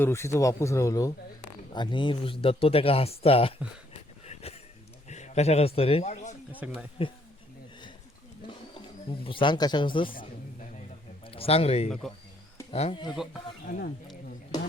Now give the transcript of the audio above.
ऋषीचं वापूस रवलो आणि दत्तो त्याका हसता. कशा हसतो रे? नाही. सांग, कशा हसतोस सांग रे. नको. हा. नको.